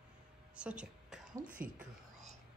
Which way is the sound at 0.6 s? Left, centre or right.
Centre.